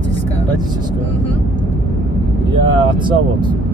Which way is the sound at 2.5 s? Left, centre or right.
Centre.